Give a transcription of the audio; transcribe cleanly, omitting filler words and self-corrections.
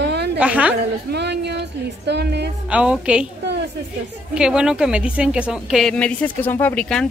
Ajá. Para los moños, listones. Ah, ok. Todos estos. Qué bueno que me dicen que son, que me dices que son fabricantes.